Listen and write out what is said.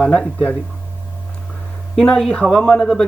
ಇತ್ಯಾದಿ. ಇನ್ನು ಈ ಹವಾಮಾನದ ಬಗ್ಗೆ.